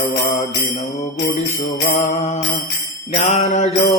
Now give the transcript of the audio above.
ದಿನವು ಗುಡಿಸುವ ಜ್ಞಾನ.